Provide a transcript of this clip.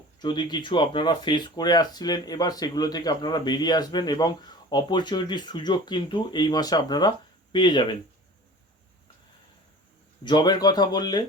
যদি কিছু আপনারা ফেস করে আসছিলেন, এবার সেগুলো থেকে আপনারা বেরিয়ে আসবেন এবং অপরচুনিটির সুযোগ কিন্তু এই মাসে আপনারা পেয়ে যাবেন। জবের কথা বললে